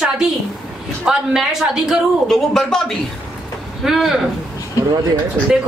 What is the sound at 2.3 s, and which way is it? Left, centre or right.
Speech, centre.